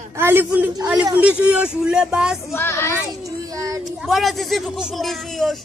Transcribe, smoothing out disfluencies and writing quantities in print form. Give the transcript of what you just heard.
Alifundishwa hiyo shule basi. Mbona sisi tukufundishwa hiyo?